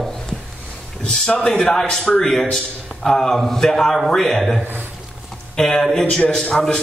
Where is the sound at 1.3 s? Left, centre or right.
Left.